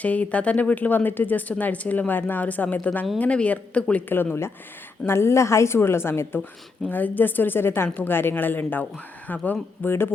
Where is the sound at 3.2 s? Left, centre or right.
Left.